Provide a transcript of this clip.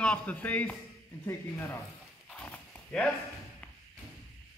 Off the face and taking that arm. Yes?